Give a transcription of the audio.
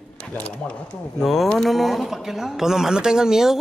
Le hablamos al vato. No, no, no. No, ¿para qué lado? Pues nomás no tengan miedo, güey.